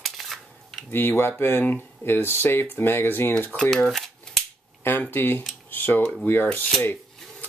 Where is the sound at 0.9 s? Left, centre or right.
Left.